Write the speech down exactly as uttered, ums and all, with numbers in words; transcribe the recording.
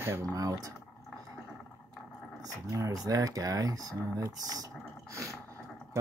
Have them out. So there's that guy. So that's.